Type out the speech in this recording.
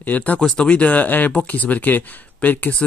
In realtà questo video è pochissimo perché.